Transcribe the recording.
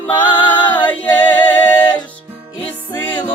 Маєш і силу.